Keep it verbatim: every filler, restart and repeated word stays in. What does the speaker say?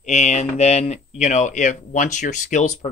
And then, you know, if once your skills